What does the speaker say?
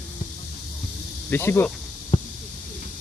리시브.